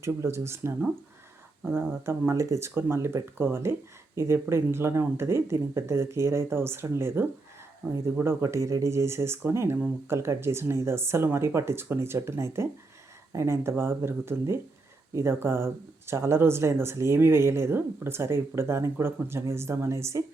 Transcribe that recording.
యూట్యూబ్లో చూసినాను. తర్వాత మళ్ళీ తెచ్చుకొని మళ్ళీ పెట్టుకోవాలి. ఇది ఎప్పుడు ఇంట్లోనే ఉంటుంది, దీనికి పెద్దగా కేర్ అయితే అవసరం లేదు. ఇది కూడా ఒకటి రెడీ చేసేసుకొని నేను ముక్కలు కట్ చేసిన. ఇది అస్సలు మరీ పట్టించుకొని ఈ చెట్టునైతే, అయినా ఎంత బాగా పెరుగుతుంది. ఇది ఒక చాలా రోజులైంది అసలు ఏమీ వేయలేదు. ఇప్పుడు సరే ఇప్పుడు దానికి కూడా కొంచెం వేద్దామనేసి.